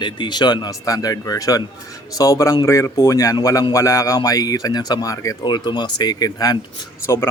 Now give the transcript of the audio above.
Edition o standard version. Sobrang rare po niyan, walang wala kang makikita niyan sa market, ultimo second hand. Sobrang